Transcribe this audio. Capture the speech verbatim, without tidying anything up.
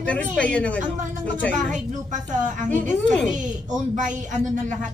Pero spy yan ng ano, Ang mahal ng mga ng China. bahay lupa sa Angeles Mm-mm. kasi owned by ano na lahat.